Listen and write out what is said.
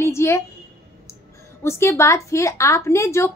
लीजिए। उसके बाद फिर आपने जो